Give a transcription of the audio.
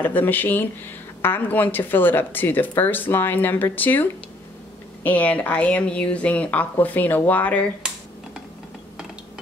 Of the machine. I'm going to fill it up to the first line, number 2, and I am using Aquafina water.